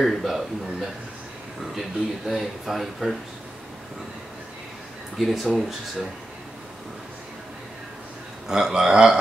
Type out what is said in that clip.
Worry about, you know, nothing. Just do your thing and find your purpose. Get in tune with yourself. Like,